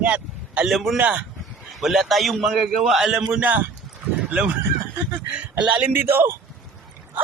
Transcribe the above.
Ingat, alam mo na. Wala tayong magagawa, alam mo na. Alam mo na. Ang lalim dito.